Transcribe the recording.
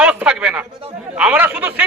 সাহস থাকবে না। আমরা শুধু।